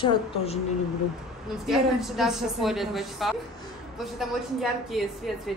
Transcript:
Я тоже не люблю. Ну, в техно всегда все ходят в очках. Потому что там очень яркий свет.